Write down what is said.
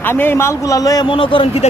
আমি এই মালগুলা লয়ে মনে করেন কি।